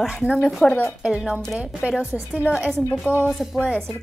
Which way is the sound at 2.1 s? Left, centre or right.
Centre.